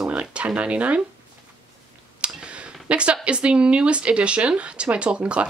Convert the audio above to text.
Only like $10.99. Next up is the newest addition to my Tolkien collection.